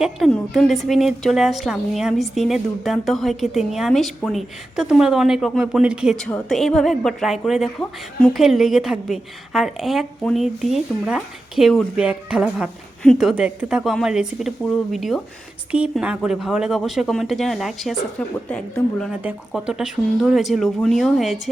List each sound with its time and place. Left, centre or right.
0.0 s a woman's voice: centre